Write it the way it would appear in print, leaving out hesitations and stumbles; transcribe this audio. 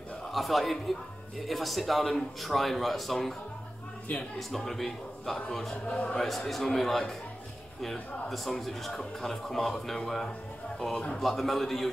I feel like if I sit down and try and write a song, it's not going to be that good. Whereas it's normally like, you know, the songs that just kind of come out of nowhere, or like the melody.